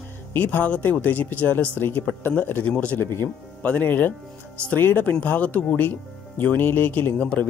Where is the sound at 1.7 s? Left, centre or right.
Left.